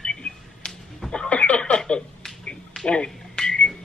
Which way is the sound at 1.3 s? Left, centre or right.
Left.